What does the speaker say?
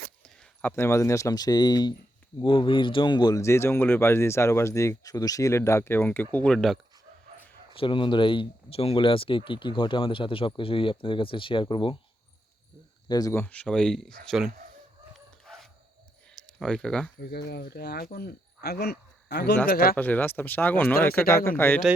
আপনাদের মাঝে নিয়ে আসলাম সেই গভীর জঙ্গল, যে জঙ্গলের পাশ দিয়ে চারপাশ দিয়ে শুধু শিয়ালের ডাক এবং কি কুকুরের ডাক। চলুন বন্ধুরা, এই জঙ্গলে আজকে কী কী ঘটে আমাদের সাথে সব কিছুই আপনাদের কাছে শেয়ার করবো। Let's go, সবাই চলেন। ওই কাকা, ওই কাকা, ওটা আগুন আগুন আগুন কাকা, রাস্তার পাশে আগুন নয় কাকা, কাকা এটাই।